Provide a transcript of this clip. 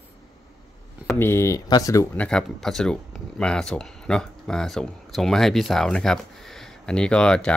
มีพัสดุนะครับพัสดุมาส่งเนาะมาส่งมาให้พี่สาวนะครับ อันนี้ก็จา